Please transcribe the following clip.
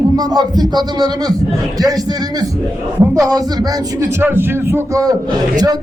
Bulunan aktif kadınlarımız, gençlerimiz bunda hazır. Ben çünkü çarşıyı, sokağı,